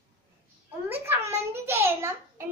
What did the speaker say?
ഒന്ന് കമന്റ് ചെയ്യണം.